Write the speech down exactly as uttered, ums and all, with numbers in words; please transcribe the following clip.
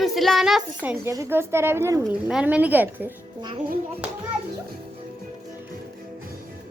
Silah nasıl sence? Bir gösterebilir miyim? Mermini getir. Mermi getirmez.